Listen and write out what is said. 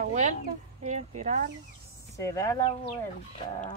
La vuelta y estirarlo. Se da la vuelta.